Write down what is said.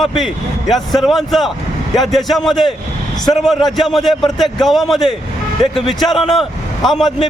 या सर्वांचा या देशामध्ये, सर्व राज्यामध्ये, प्रत्येक गावामध्ये एक विचारानं आम आदमी.